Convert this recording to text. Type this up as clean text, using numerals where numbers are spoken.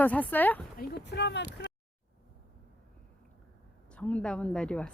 샀어요? 이거 프라마. 정다운 날이 왔어.